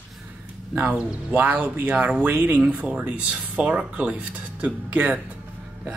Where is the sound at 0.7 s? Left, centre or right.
Right.